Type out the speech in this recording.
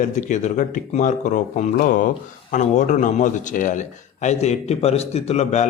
అభ్యర్థికి ఎదురుగా tick mark రూపంలో మనం ఓటు నమోదు చేయాలి. అయితే ఎట్టి పరిస్థితుల్లో బ్యాలెట్.